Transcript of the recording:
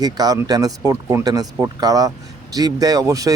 কারণ ট্রান্সপোর্ট, কোন ট্রান্সপোর্ট কারা ট্রিপ দেয় অবশ্যই।